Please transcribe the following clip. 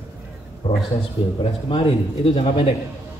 Proses pilpres kemarin itu jangka pendek.